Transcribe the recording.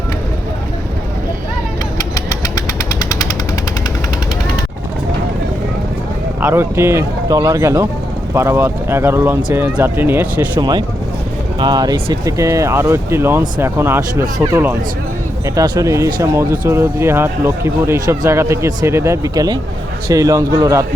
আরও একটি ট্রলার গেল পারাবত 11 লঞ্চে যাত্রী নিয়ে শেষ সময়। আর এই সিট থেকে আরও একটি লঞ্চ এখন আসলো, ছোটো লঞ্চ। এটা আসলে ইলিশা, মজু চৌধুরী হাট, লক্ষ্মীপুর এইসব জায়গা থেকে ছেড়ে দেয় বিকেলে। সেই লঞ্চগুলো রাত।